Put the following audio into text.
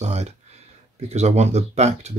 Side, because I want the back to